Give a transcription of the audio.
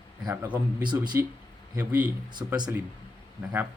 นะครับ แล้วก็ Mitsubishi Heavy Super Slim นะครับ